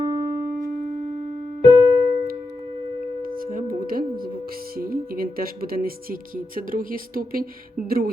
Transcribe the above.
Це буде звук Сі, і він теж буде нестійкий. Це другий ступінь.